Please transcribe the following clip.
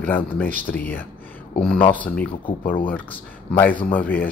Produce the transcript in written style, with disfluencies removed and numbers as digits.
Grande mestria. O nosso amigo Cooper Works, mais uma vez.